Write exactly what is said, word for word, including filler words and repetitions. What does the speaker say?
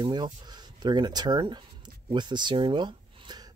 Wheel. They're gonna turn with the steering wheel.